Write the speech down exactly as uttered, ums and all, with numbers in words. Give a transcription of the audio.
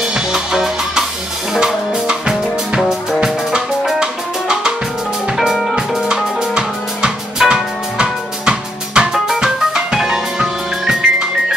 (no speech)